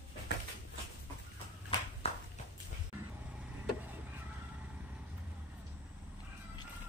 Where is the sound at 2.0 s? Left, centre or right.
Centre.